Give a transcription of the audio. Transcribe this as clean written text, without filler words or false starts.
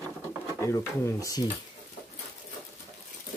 É lo pon isi.